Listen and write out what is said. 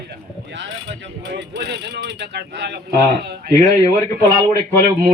ఇక్కడ ఎవరికి పొలాలు కూడా ఎక్కువ లేవు.